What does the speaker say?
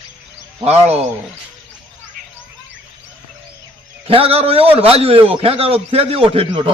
ભાળો ખેગારો એવો ને વાલ્યો એવો, ખેગારો છે દેવો ઠેઠનો.